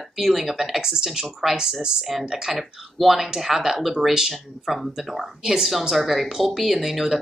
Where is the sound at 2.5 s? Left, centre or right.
Centre.